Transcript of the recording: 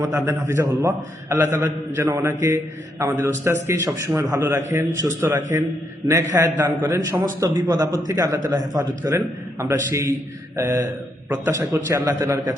আদনান হাফিজাহুল্লাহ। আল্লাহ তাআলা যেন ওনাকে, আমাদের ওস্তাজকে সবসময় ভালো রাখেন, সুস্থ রাখেন, নেক হায়াত দান করেন, সমস্ত বিপদ আপদ থেকে আল্লাহ তাআলা হেফাজত করেন। আমরা সেই প্রত্যাশা করছি আল্লাহ তাআলার কাছে।